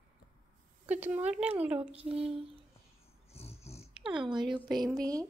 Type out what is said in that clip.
Good morning, Loki. How are you, baby?